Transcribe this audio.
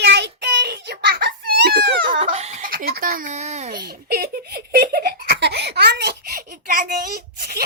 야, 때리지 마세요. 일단은 아니, 일단은.